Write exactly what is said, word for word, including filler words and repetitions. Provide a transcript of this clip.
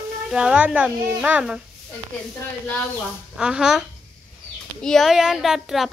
Grabando a mi mamá. El que entró el agua. Ajá. Y hoy anda.